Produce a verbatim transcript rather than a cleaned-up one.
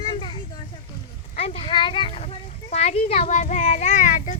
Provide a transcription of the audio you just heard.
আমি ভেড়া বাড়ি যাবো, ভেড়া।